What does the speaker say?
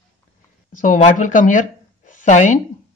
So what will come here? Sine.